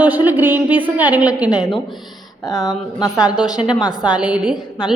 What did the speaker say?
ദോശയിൽ green പീസും കാര്യങ്ങളൊക്കെ ഉണ്ടായിരുന്നു. മസാല ദോശേന്റെ മസാലയിൽ നല്ല.